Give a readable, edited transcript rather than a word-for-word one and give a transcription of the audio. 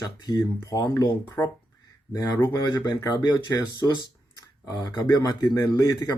จัดทีมพร้อมลงครบ แนวรุกไม่ว่าจะเป็นกาเบรียลเชซุส กาเบรียลมาร์ติเนลลี่ที่กำ